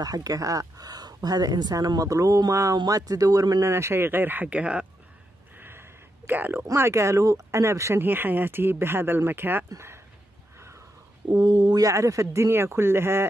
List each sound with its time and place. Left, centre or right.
0.0 s speech: right
3.6 s speech: right; by 4.8 s centre
5.6 s a sound: right
6.6 s speech: right
8.0 s speech: right
11.2 s speech: right
11.8 s speech: right